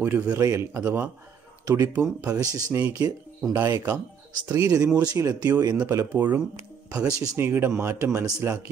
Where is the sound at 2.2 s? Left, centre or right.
Right.